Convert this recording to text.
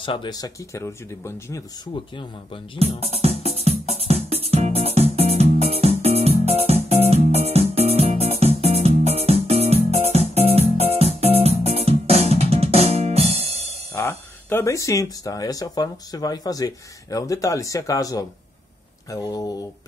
Essa aqui, que era origem de bandinha do sul, aqui é uma bandinha, ó. Tá? Então é bem simples, tá? Essa é a forma que você vai fazer. É um detalhe, se acaso, ó, o